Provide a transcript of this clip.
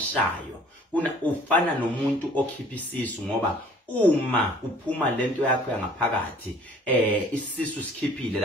Shayo kuna ufana nomuntu okhipha isisu, ngoba uma kuphuma lento yakho yangaphakathi, isisu sikhiphile.